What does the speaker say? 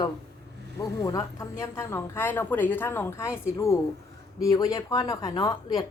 บ่ฮู้เนาะธรรมเนียมทางหนองคายเนาะผู้ใดอยู่ทางหนองคายสิรู้ดีกว่ายายพรเนาะค่ะเนาะเลือด